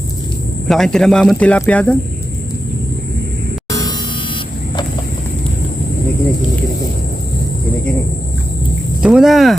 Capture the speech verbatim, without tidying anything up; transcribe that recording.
Wala kayong tinamamang tilapia doon. Kini, kini, kini, kini, kini. Kini, kini. Ito muna.